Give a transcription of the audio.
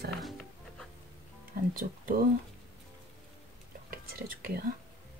안쪽도 이렇게 칠해줄게요.